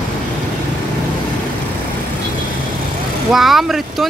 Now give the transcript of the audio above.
وعمرو التونسي.